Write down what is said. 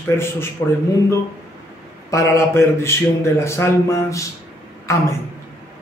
Dispersos por el mundo, para la perdición de las almas. Amén.